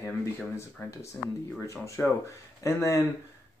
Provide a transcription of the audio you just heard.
Him become his apprentice in the original show. And then